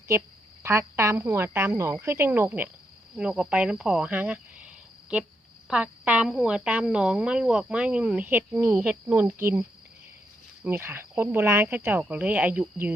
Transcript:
เก็บผักตามฮั้วตามหนอง คือจั่งนกเนี่ย นกก็ไปนำพ่อหาเก็บผักตามฮั้วตามหนองมาลวกมาหยัง เฮ็ดนี่เฮ็ดนู่นกิน นี่ค่ะ คนโบราณเขาเจ้าก็เลยอายุยืน